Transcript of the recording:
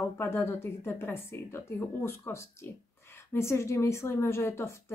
Upadá do tých depresí, do tých úzkostí. My si vždy myslíme, že je to